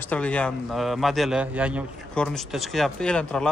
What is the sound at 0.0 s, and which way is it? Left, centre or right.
A man's voice, centre.